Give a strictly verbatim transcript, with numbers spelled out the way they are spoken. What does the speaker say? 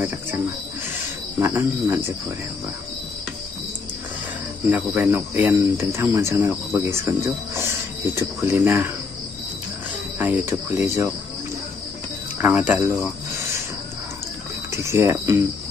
Dakjama manan manje porewa. Nakoba nok ian dingtang manchangna nokkoba gisik on·jok YouTube kulina. A YouTube kulijok anga dal·o tike.